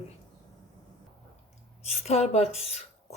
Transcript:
Starbucks.